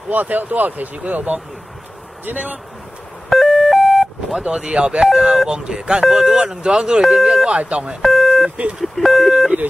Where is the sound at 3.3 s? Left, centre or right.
Centre.